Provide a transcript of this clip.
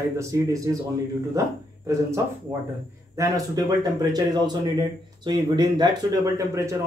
The seed, it is only due to the presence of water. Then a suitable temperature is also needed. So within that suitable temperature